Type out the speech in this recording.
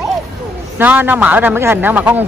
Nó mở ra mấy cái hình đó mà có con.